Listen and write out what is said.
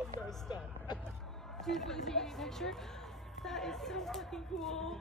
No, stop. Dude, please, you get a picture? That is so fucking cool.